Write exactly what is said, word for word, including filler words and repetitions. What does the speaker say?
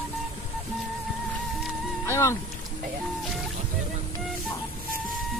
Ayo, Mang. Ayo.